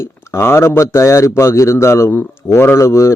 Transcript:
ஆரம்ப தயாரிப்பாக இருந்தாலும் ஓரளவு.